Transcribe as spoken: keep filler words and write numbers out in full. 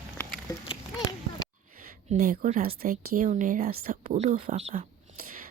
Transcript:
দেখো রাস্তায় কেউ নেই, রাস্তা পুরো ফাঁকা।